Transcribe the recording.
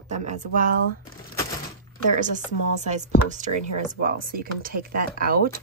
Them as well. There is a small size poster in here as well, so you can take that out.